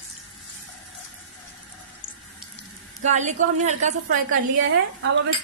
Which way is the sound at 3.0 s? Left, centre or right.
Right.